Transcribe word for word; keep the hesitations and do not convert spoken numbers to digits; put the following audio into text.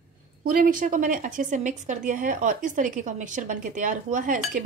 पूरे मिक्सचर को मैंने अच्छे से मिक्स कर दिया है और इस तरीके का मिक्सचर बनके तैयार हुआ है। इसके